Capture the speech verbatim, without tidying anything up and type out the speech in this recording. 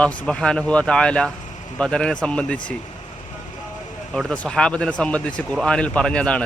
അല്ലാഹു സുബ്ഹാനഹു വ തആല ബദറിനെ സംബന്ധിച്ച്, അവിടുത്തെ സ്വഹാബത്തിനെ സംബന്ധിച്ച് ഖുർആനിൽ പറഞ്ഞതാണ്.